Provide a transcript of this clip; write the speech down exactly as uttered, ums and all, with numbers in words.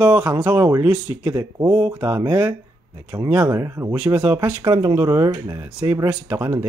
더 강성을 올릴 수 있게 됐고, 그 다음에 네, 경량을 한 오십에서 팔십 그램 정도를 네, 세이브를 할 수 있다고 하는데요.